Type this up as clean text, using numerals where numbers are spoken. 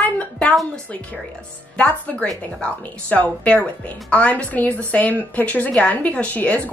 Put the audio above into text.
I'm boundlessly curious. That's the great thing about me, so bear with me. I'm just gonna use the same pictures again because she is